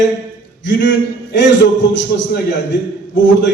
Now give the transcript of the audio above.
Günün en zor konuşmasına geldi. Bu burada.